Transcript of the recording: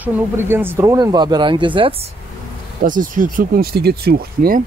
Schon übrigens Drohnenwabe reingesetzt. Das ist für zukünftige Zucht, ne?